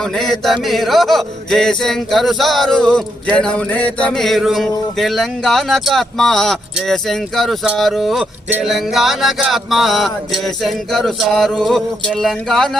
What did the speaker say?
నేత మీరు జయశంకరు సారు, జనం నేత మీరు. Telangana కాత్మ Jayashankar sir, Telangana కాత్మ Jayashankar sir, Telangana.